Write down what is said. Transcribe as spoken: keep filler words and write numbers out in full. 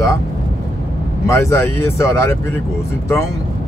Mas aí esse horário é perigoso. Então,